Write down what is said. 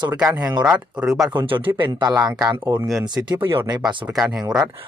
สวัสดิการแห่งรัฐ หรือบัตรคนจนที่เป็นตารางการโอนเงินสิทธิประโยชน์ในบัตรสวัสดิการแห่งรัฐ